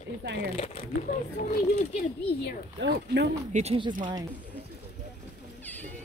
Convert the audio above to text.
He's not here. You guys told me he was gonna be here. Oh, no. He changed his mind.